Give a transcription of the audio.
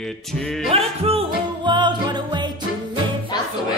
It is. What a cruel world, what a way to live. That's the way.